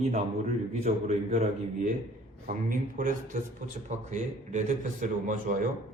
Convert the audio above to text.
이 나무를 유기적으로 인별하기 위해 광밍 포레스트 스포츠 파크에 레드패스를 오마주하여.